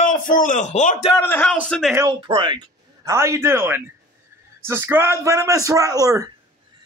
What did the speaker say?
For the locked out of the house in the hell prank. How you doing? Subscribe, Venomous Rattler.